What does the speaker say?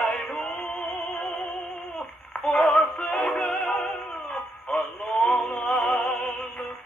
I do forsake her alone and.